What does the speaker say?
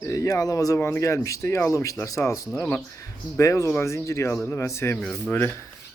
Yağlama zamanı gelmişti. Yağlamışlar sağ olsunlar ama bu beyaz olan zincir yağlarını ben sevmiyorum. Böyle.